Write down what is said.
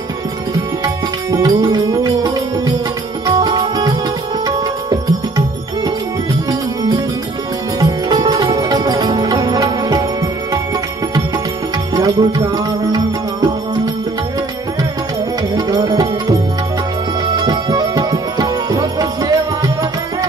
જબ કારણ કારણ દે સત સેવા.